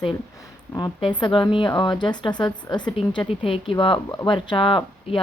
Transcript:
ते सगळं मी जस्ट असंच सिटिंगच्या तिथे किंवा वरच्या या.